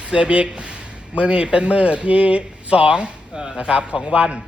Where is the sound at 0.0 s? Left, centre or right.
Right.